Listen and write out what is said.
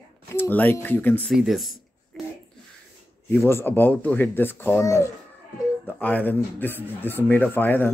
Like you can see this. He was about to hit this corner. The iron, this is made of iron.